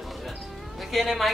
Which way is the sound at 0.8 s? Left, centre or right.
Centre.